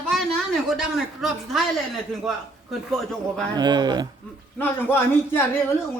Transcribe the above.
ไปนะเนี่ย ก็ดังในรอบสุดท้ายแหละเนี่ย ถึงว่าขึ้นโป๊ะจงกว่าไป นอกจากว่ามีเจ้าเรียกเรื่อง